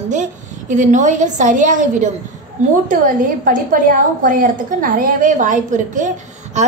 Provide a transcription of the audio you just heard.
வந்து இது நோய்கள் சரியாக விடும். மூட்டு வலி படிப்படியாகவும் குறையறதுக்கு நிறையவே வாய்ப்பு இருக்குது.